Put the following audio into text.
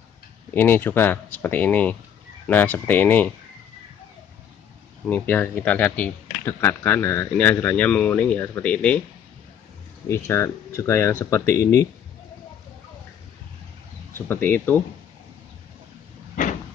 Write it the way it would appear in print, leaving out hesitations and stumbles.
Ini juga seperti ini. Nah, seperti ini. Ini biar kita lihat didekatkan. Nah, ini azollanya menguning ya, seperti ini. Bisa juga yang seperti ini, seperti itu.